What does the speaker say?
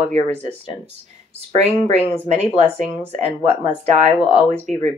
Of your resistance. Spring brings many blessings, and what must die will always be